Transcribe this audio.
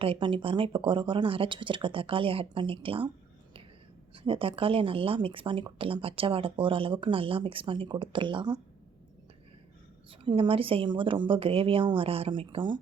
Try பண்ணி பாருங்கள். இப்போ கொர கொரன்னு அரைச்சி வச்சுருக்க தக்காளி ஆட் பண்ணிக்கலாம். ஸோ இந்த தக்காளியை நல்லா மிக்ஸ் பண்ணி கொடுத்துடலாம். பச்சை வாடை போகிற அளவுக்கு நல்லா மிக்ஸ் பண்ணி கொடுத்துடலாம். ஸோ இந்த மாதிரி செய்யும்போது ரொம்ப கிரேவியாகவும் வர ஆரம்பிக்கும்.